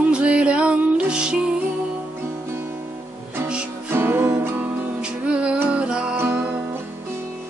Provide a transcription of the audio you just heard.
最亮的星，是否知道？